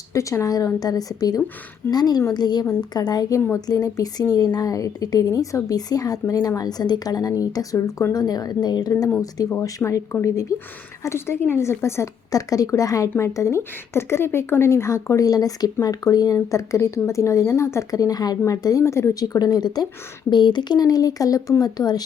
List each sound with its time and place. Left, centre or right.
0.1 s a woman's voice: left
9.6 s a woman's voice: left
12.3 s a woman's voice: left
20.3 s speech: left